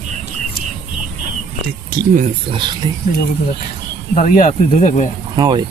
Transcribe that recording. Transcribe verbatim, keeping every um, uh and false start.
এটা কি মাছ আসলে? দাঁড়িয়ে তুই ধরে রাখবে। হ্যাঁ ভাই।